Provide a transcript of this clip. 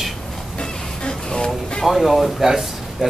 So all in all, that's